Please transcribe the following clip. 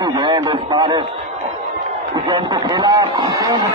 गेंद इस बार गेंद को खेला।